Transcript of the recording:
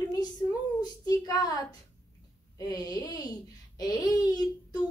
Mis mustikat? Ei, ei.